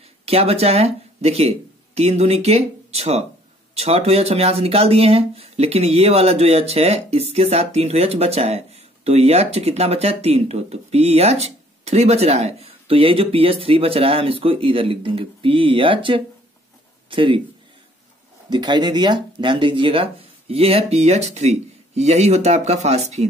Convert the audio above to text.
क्या बचा है, देखिए 3 दूनी के 6, 6 ठो एच हम यहां से निकाल दिए हैं, लेकिन ये वाला जो एच है इसके साथ 3 ठो एच बचा है, तो एच कितना बचा है 3 ठो, तो PH3 बच रहा है। तो यही जो PH3 बच रहा है हम इसको इधर लिख देंगे PH3। दिखाई नहीं दिया, ध्यान दीजिएगा, ये है PH3, यही होता है आपका फास्फीन।